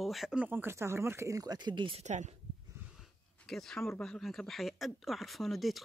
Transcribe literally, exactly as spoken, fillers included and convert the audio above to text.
Waxay u noqon kartaa horumarka idinku aad ka geysataan. Geed xamar baa halkan ka baxaya, aad u carfoono deedku.